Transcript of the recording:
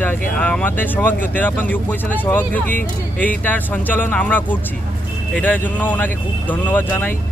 আমাদের সৌভাগ্য, তেরাপন্থ যুব পরিষদের সৌভাগ্য কি এইটার সঞ্চালন আমরা করছি, এটার জন্য ওনাকে খুব ধন্যবাদ জানাই।